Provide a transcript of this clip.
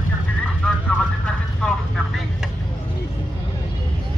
Circuler, sinon elle sera déplacée de force. Merci.